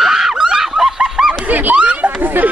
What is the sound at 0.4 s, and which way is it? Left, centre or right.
Goose, centre.